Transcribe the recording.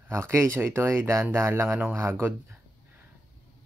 Okay, so ito ay dahan-dahan lang anong hagod.